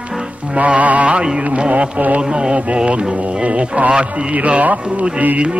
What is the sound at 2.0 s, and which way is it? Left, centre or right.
Speech, right.